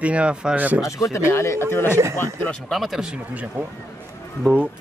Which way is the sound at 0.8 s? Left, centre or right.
Left.